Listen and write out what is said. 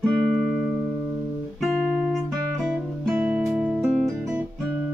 (no speech)